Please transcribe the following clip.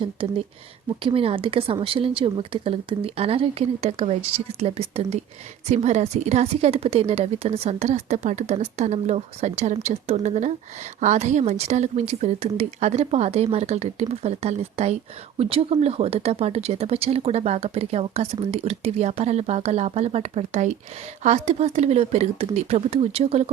చెందుతుంది. ముఖ్యమైన ఆర్థిక సమస్యల నుంచి విముక్తి కలుగుతుంది. అనారోగ్యానికి తగ్గ వైద్య చికిత్స లభిస్తుంది. సింహరాశి. రాశికి అధిపతి అయిన రవి తన సొంత రాశితో పాటు ధనస్థానంలో సంచారం చేస్తున్నందున ఆదాయం అంచనాలకు మించి పెరుగుతుంది. అదనపు ఆదాయ మార్గాలు రెట్టింపు ఫలితాలను ఇస్తాయి. ఉద్యోగంలో హోదాతో పాటు జీతభత్యాలు కూడా బాగా పెరిగే అవకాశం ఉంది. వృత్తి వ్యాపారాలు బాగా లాభాల బాట పడతాయి. ఆస్తిపాస్తుల విలువ పెరుగుతుంది. ప్రభుత్వ ఉద్యోగులకు.